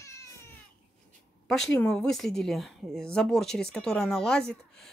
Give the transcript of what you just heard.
Пошли мы, выследили забор, через который она лазит.